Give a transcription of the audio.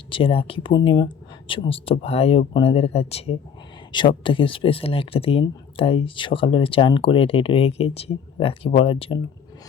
হচ্ছে রাখি পূর্ণিমা, সমস্ত ভাই ও বোনেদের কাছে সব থেকে স্পেশাল একটা দিন। তাই সকালবেলা চান করে রেডি হয়ে গেছি রাখি পরার জন্য।